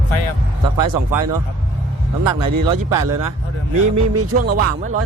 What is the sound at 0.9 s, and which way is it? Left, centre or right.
Speech, right.